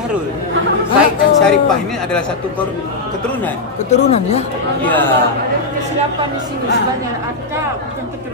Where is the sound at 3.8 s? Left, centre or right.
Left.